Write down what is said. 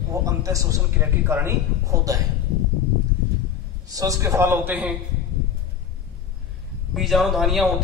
वो अंतःश्वसन क्रिया के कारण ही होता है। शुष्क फल होते हैं, बीजाणुधानियां होती।